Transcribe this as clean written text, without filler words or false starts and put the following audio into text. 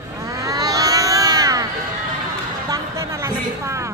ต้องเต้นอะไรหรือเปล่า